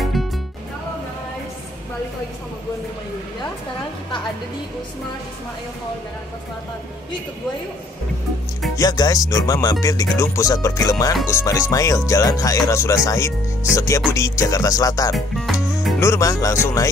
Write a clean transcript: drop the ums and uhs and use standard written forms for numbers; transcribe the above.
Halo guys, balik lagi sama gue Nurma Yulia. Sekarang kita ada di Usmar Ismail Hall, Jakarta Selatan. Yuk ikut gue yuk. Ya guys, Nurma mampir di gedung Pusat Perfilman Usmar Ismail, Jalan HR Rasuna Said, Setiabudi, Jakarta Selatan. Nurma langsung naik.